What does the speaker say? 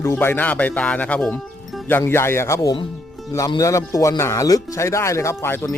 ดูใบหน้าใบตานะครับผมอย่างใหญ่อะครับผมลำเนื้อลำตัวหนาลึกใช้ได้เลยครับควายตัวนี้